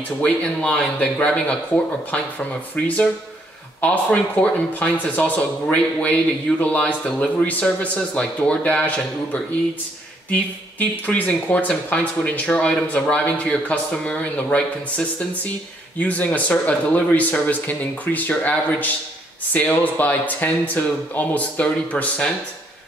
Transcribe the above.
To wait in line than grabbing a quart or pint from a freezer. Offering quart and pints is also a great way to utilize delivery services like DoorDash and UberEats. Deep freezing quarts and pints would ensure items arriving to your customer in the right consistency. Using a delivery service can increase your average sales by 10 to almost 30%.